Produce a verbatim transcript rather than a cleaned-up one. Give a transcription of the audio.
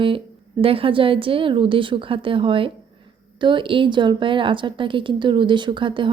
দেখা যায় যে রোদে শুকাতে হয়। তো এই জলপাইয়ের আচারটাকে কিন্তু রোদে শুকাতে হয়।